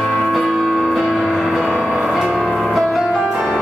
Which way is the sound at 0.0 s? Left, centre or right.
Left.